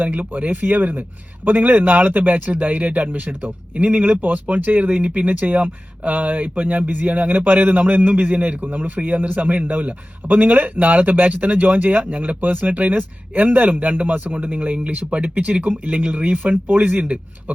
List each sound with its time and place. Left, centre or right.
0.0 s speech: right